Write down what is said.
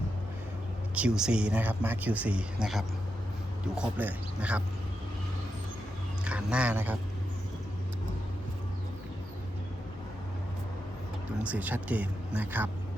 QC นะครับ Mark QC นะครับ อยู่ครบเลยนะครับ คานหน้านะครับ ตัวหนังสือชัดเจนนะครับ